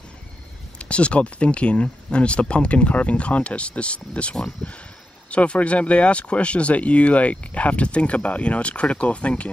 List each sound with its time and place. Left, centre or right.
0.7 s speech: left